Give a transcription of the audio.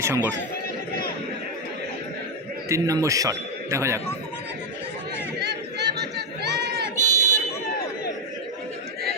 সংঘর 3 নম্বর shot, দেখা যাক।